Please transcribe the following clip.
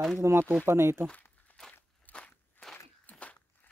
Ano ito mga tupa na ito?